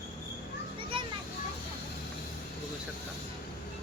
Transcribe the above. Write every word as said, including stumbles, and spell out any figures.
बघू शकता.